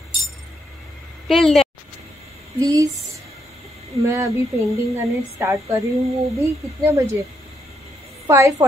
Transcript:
Till then please, मैं अभी painting करने स्टार्ट कर रही हूँ, वो भी कितने बजे, 5।